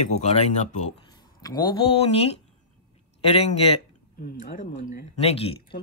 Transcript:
いこうか、ラインナップを。ごぼうに、エリンギ。うん、あるもんね。ネギ。